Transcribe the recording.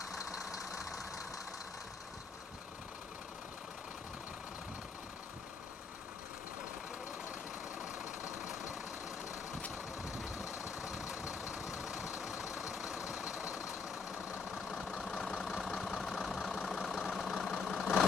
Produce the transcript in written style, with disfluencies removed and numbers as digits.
(no speech)